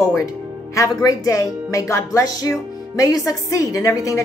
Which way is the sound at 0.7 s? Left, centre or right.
Left.